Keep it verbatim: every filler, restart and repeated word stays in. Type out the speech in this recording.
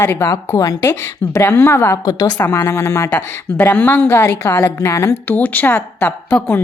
వాక్కు అంటే బ్రహ్మ వాక్కుతో సమానం అన్నమాట. బ్రహ్మంగారి కాలజ్ఞానం తూచా తప్పకుండా.